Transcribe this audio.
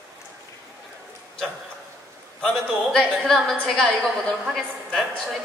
자, 다음에 또. 네, 그 다음은 제가 읽어보도록 하겠습니다. 네. 저희.